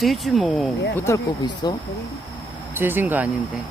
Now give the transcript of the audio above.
되지 뭐. 못할 거 있어? 죄진 거 아닌데.